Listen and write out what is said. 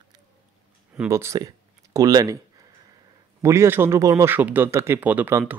বৎসে কল্যাণী বলিয়া চন্দ্রবর্মা সোমদত্তাকে পদপ্রান্ত।